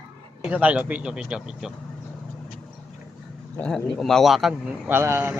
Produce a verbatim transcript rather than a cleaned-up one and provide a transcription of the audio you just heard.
Picture tayo, picture, picture, picture. Ah, Hindi ko mahawakan. Wala.